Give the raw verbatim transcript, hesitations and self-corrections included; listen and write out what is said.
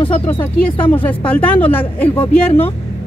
Nosotros aquí estamos respaldando la, el gobierno.